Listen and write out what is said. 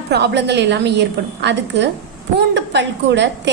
ப்ராப்ளங்கள் எல்லாமே ஏற்படும். அதுக்கு பூண்டு பல் கூட.